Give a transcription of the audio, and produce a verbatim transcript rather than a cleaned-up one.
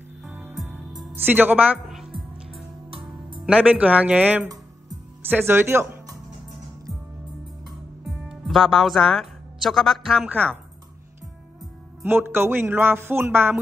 Xin chào các bác. Nay bên cửa hàng nhà em sẽ giới thiệu và báo giá cho các bác tham khảo một cấu hình loa full ba mươi.